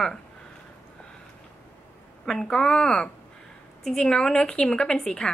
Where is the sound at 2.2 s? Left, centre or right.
Centre.